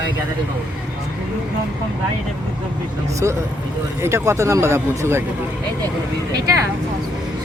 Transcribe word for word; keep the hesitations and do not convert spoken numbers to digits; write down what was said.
So, এটা কত number আপু সুগার কেক? এটা।